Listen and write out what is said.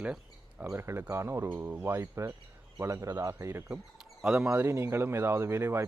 அவர்களுக்கான ஒரு வாய்ப்பை வழங்குறதாக இருக்கும். அதை மாதிரி நீங்களும் ஏதாவது வேலைவாய்ப்பு.